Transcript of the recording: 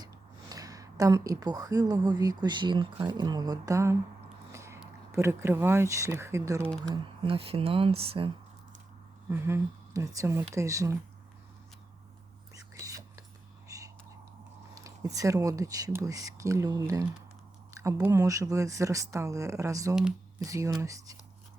Там і похилого віку жінка, і молода. Перекривають шляхи дороги на фінанси. Угу. На цьому тижні. Скажіть, допоможіть. І це родичі, близькі люди. Або, може, ви зростали разом з юності.